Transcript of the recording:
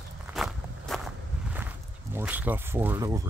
More stuff for it over